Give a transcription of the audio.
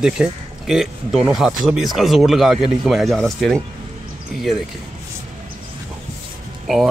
देखें कि दोनों हाथों से भी इसका जोर लगा के नहीं घुमाया जा रहा स्टीयरिंग। ये देखें। और।